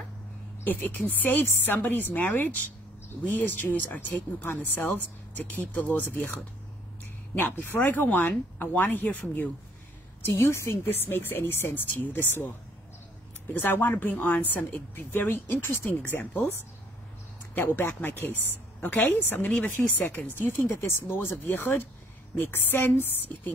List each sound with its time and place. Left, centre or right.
0.7 s speech: left
7.3 s speech: left
10.2 s speech: left
13.5 s speech: left
17.6 s speech: left